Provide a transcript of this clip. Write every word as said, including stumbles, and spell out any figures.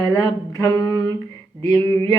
ಲಬ್ಧಂ ದಿವ್ಯ.